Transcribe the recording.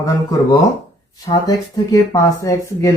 সমাধান করব। 7x থেকে 5x গেলে।